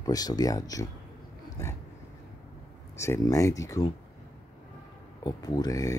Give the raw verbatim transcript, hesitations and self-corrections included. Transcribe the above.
Questo viaggio? Eh, se il medico oppure.